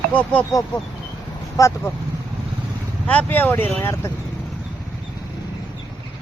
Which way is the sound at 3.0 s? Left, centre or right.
Centre.